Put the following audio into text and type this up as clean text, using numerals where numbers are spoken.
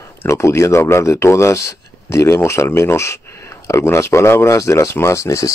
No pudiendo hablar de todas, diremos al menos algunas palabras de las más necesarias.